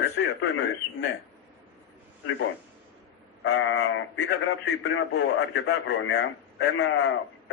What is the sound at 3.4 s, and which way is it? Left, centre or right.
A man's voice, left.